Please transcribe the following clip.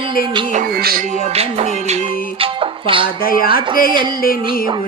ನೀವು ನಲಿಯ ಬನ್ನಿರಿ, ಪಾದಯಾತ್ರೆಯಲ್ಲಿ ನೀವು.